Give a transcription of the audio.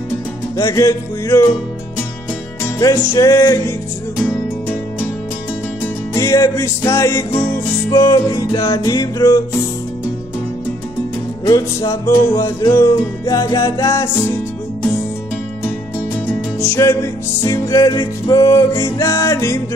და გეტყვი რომ მე შეგიგრძნობ. იების თაიგულს მოგიტან იმ დროს, როცა მოვა დრო გაგატან სითბოს. ჩემი სიმღერით მოგიტან იმ.